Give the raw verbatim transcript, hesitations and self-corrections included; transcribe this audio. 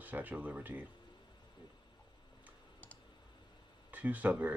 Statue of Liberty. Two sub-areas.